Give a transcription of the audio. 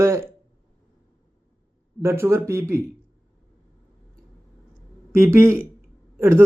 Blood sugar PP എടുത്ത.